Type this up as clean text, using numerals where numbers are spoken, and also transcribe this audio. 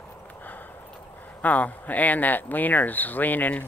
Oh, and that leaner's leaning.